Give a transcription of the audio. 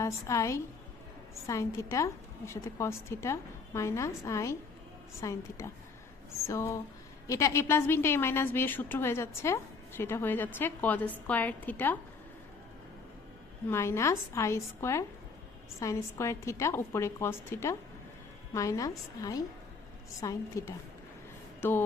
Plus I sine theta, এর সাথে cos theta minus I sine theta. So এটা a plus b into a minus b এর সূত্র হয়ে যাচ্ছে, সেটা হয়ে যাচ্ছে cos square theta minus I square sine square theta, উপরে cos theta minus I sine theta. তো।